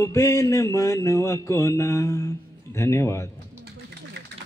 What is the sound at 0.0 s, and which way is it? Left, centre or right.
Mantra, left.